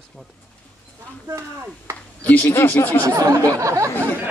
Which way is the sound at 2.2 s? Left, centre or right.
Left.